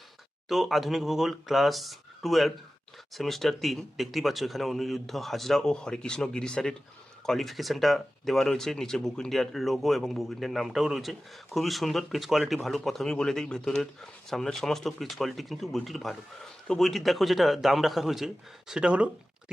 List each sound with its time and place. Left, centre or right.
0.4 s speech: centre
18.7 s speech: centre